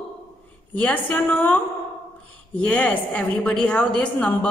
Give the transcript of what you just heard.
Yes or no? Yes, everybody have this number.